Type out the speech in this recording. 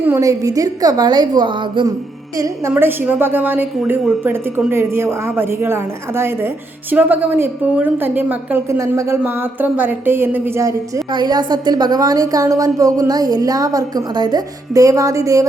മുனை വിതിർക്ക വളവ് ആകും. ഇതിൽ നമ്മുടെ ശിവഭഗവാനെ കൂടി ഉൾപ്പെടുത്തിക്കൊണ്ട് എഴുതിയ ആ വരികളാണ്. അതായത് ശിവഭഗവാൻ എപ്പോഴും തന്റെ മക്കൾക്ക് നന്മകൾ മാത്രം വരട്ടെ എന്ന് വിചാരിച്ച് കൈലാസത്തിൽ ഭഗവാനെ കാണുവാൻ പോകുന്ന എല്ലാവർക്കും, അതായത് ദേവാദിദേവ.